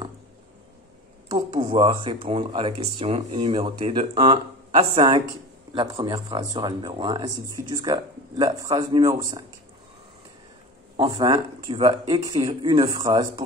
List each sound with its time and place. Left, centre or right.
1.3 s speech: centre
11.0 s speech: centre